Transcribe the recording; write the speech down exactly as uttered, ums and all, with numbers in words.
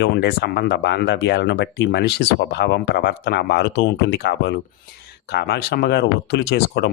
ఉండే సంబంధ బాంధవ్యాలను బట్టి మనిషి స్వభావం, ప్రవర్తన మారుతూ ఉంటుంది కాబోలు. కామాక్షమ్మ గారు ఒత్తులు చేసుకోవడం.